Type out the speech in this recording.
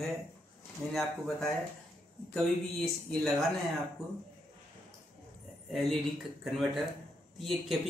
है, मैंने आपको बताया कभी भी ये लगाना है आपको LED converter, तो ये।